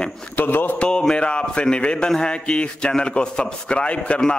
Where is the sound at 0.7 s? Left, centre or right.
Left.